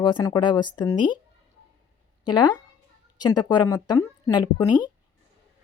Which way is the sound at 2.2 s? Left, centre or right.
Centre.